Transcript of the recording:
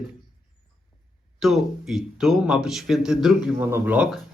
Tu i tu ma być wpięty drugi monoblok.